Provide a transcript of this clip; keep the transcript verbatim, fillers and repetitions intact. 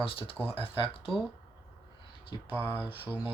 Такого ефекту. Типа, що.